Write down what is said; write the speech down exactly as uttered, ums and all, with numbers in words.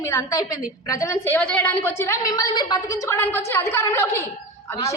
మీరు అంతా అయిపోయింది. ప్రజలను సేవ చేయడానికి వచ్చిరా, మిమ్మల్ని మీరు బతికించుకోవడానికి వచ్చి అధికారంలోకి? ఆ విషయం.